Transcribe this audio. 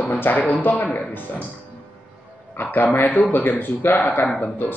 Mencari untung kan nggak bisa. Agama itu bagaimana juga akan bentuk.